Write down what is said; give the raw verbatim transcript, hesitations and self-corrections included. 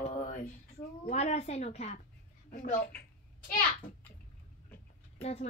Why did I say no cap? No. Yeah. That's my.